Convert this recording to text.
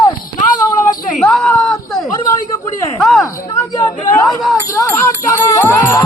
நாக உலகத்தை நாகலோகத்தை பரிபாலிக்கக்கூடிய நாகேந்திரன். நாகேந்திரன்.